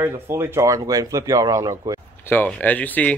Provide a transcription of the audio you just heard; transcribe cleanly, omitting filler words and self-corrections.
Batteries are fully charged. We'll go ahead and flip y'all around real quick. So as you see,